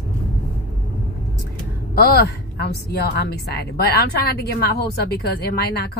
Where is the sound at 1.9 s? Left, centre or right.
Left.